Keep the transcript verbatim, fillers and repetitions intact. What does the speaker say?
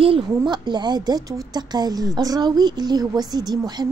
هما العادات والتقاليد. الراوي اللي هو سيدي محمد.